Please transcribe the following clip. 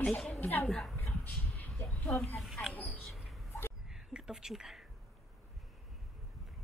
Ай, не видно. Готовченко.